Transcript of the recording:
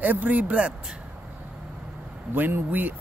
Every breath, when we